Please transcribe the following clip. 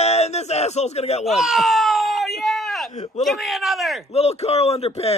And this asshole's gonna get one. Oh, yeah! Give me another! Little Carl Underpants.